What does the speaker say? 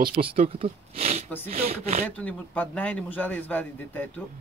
Спасителката? Спасителката, дето не падна и не можа да извади детето.